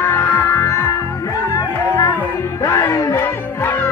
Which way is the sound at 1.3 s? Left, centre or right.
Left.